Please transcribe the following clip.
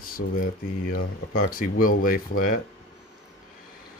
So that the epoxy will lay flat.